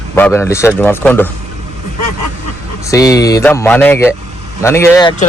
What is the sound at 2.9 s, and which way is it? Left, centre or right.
Speech, centre.